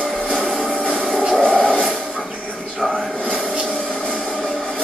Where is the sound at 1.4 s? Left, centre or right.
Left.